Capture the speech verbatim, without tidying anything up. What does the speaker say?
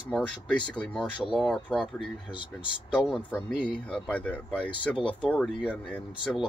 Martial, basically martial law. Our property has been stolen from me uh, by the by civil authority, and, and civil